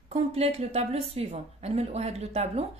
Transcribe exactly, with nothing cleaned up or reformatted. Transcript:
Complète le tableau suivant. غنملؤوا هاد le tableau.